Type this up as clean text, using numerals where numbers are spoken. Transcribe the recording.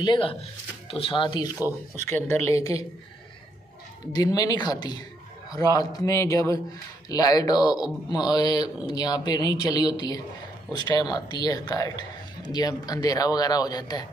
मिलेगा तो साथ ही इसको उसके अंदर लेके, दिन में नहीं खाती, रात में जब लाइट यहाँ पे नहीं चली होती है उस टाइम आती है काइट, या अंधेरा वगैरह हो जाता है।